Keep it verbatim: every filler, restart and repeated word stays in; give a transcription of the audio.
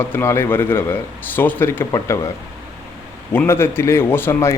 நாமத்தினாலே வருகிறவர் ஸ்தோத்தரிக்கப்பட்டவர். உன்னதத்திலே ஓசன்னா.